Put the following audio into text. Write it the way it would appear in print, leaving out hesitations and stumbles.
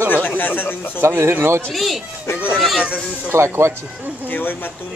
De la casa de un Sale de noche. Vengo de la casa de un sobrino Tlacuache. Que hoy mató un